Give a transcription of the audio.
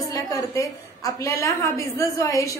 करते. आपल्याला हा बिझनेस जो आहे.